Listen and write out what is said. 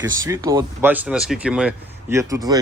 Світло, от бачите, наскільки ми є тут.